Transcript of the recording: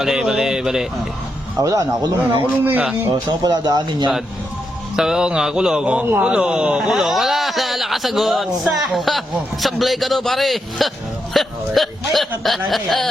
Bali, bali, bali. Ah, wala na, kulong na eh. Kulong na yun eh. Oh, saan mo pala daanin yan? Saan? Sabi ko nga, kulong. Oh. Kulong, kulong. Wala, wala nakasagot. Sablay ka daw, pare. May talaga yan.